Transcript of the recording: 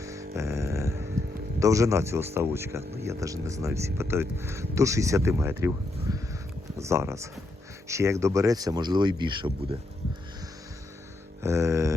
Довжина цього ставочка, ну, я навіть не знаю, всі питають, до 60 метрів зараз. Ще як добереться, можливо, і більше буде.